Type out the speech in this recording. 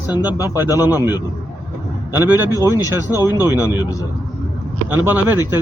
Senden ben faydalanamıyordum. Yani böyle bir oyun içerisinde oyun da oynanıyor bize. Yani bana verdikleri